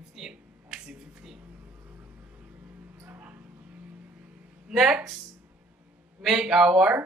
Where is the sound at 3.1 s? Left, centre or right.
Right.